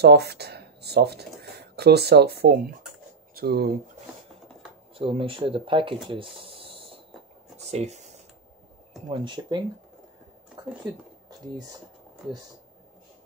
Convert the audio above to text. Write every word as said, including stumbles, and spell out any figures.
Soft, soft, closed cell foam to, to make sure the package is safe when shipping. Could you please just